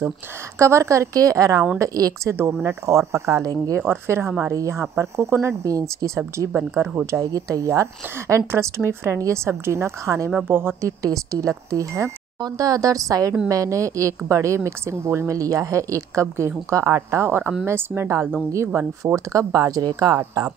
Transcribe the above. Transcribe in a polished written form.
Cover करके around 1 से 2 minute और पका लेंगे और फिर हमारी यहाँ पर कोकोनट बीन्स की सब्जी बनकर हो जाएगी तैयार। And trust me friend, ये सब्जी ना खाने में बहुत ही टेस्टी लगती है। On the other side मैंने एक बड़े मिक्सिंग बोल में लिया है 1 कप गेहूं का आटा और अब मैं इसमें डाल दूंगी 1/4 कप बाजरे का आटा।